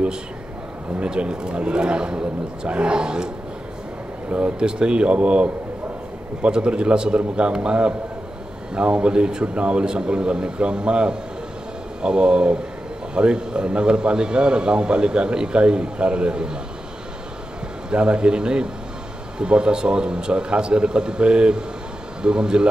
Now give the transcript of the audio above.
होस् भन्ने चाहिँ उहाँहरूको ध्यान आकर्षण गर्न चाहेँ मैले। र त्यस्तै अब 75 जिल्ला सदरमुकाममा नामावली, छुट नामावली सङ्कलन गर्ने क्रममा अब हरेक नगरपालिका र गाउँपालिकाका इकाइ कार्यालयहरूमा जाँदाखेरि नै त्यो बढ्ता सहज हुन्छ। खास गरेर कतिपय दुर्गम जिल्ला।